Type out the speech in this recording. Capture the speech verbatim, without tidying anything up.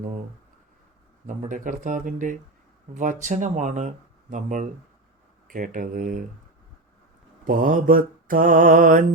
നമ്മുടെ കർത്താവിന്റെ വചനമാണ് നമ്മൾ കേട്ടത്. പാപത്താൽ.